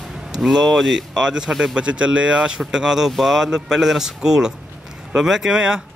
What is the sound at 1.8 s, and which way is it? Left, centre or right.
Speech, centre.